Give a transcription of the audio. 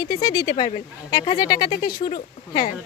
নিতে চাই দিতে পারবেন। 1000 টাকা থেকে শুরু। হ্যাঁ।